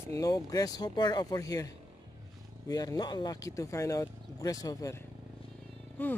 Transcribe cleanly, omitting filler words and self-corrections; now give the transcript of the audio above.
No grasshopper over here. We are not lucky to find out grasshopper.